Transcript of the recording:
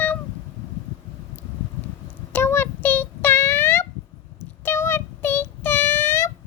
บ สวัสดีครับ สวัสดีครับ